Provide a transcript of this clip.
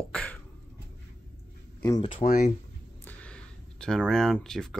In between, turn around, you've got